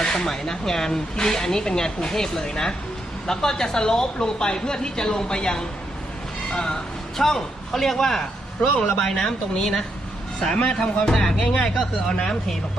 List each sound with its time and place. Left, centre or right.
0.0 s a sound: centre
0.3 s a man's voice: centre
11.1 s speech: centre
11.3 s speech: centre